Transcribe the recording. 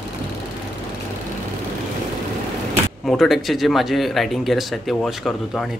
मोटोटेकचे जे माझे riding gears आहेत ते वॉश करत होतो आणि.